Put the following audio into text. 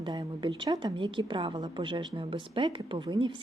Нагадаємо більчатам, які правила пожежної безпеки повинні всі.